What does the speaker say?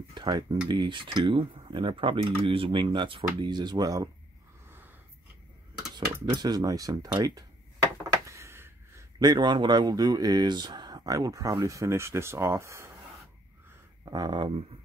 Tighten these two, and I probably use wing nuts for these as well. So this is nice and tight. Later on, what I will do is I will probably finish this off.